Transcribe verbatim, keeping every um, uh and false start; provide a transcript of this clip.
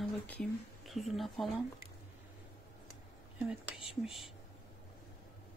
Bakayım tuzuna falan. Evet, pişmiş.